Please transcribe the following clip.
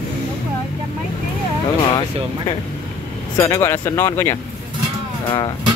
Đúng rồi, trăm mấy ký rồi. Đúng rồi. Sườn nó gọi là sườn non cơ nhỉ? À.